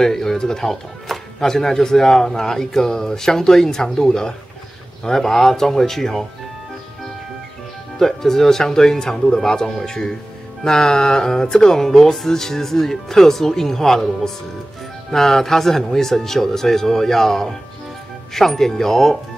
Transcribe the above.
对，有这个套筒。那现在就是要拿一个相对应长度的，然后再把它装回去吼。对，就是用相对应长度的把它装回去。那这种螺丝其实是特殊硬化的螺丝，那它是很容易生锈的，所以说要上点油。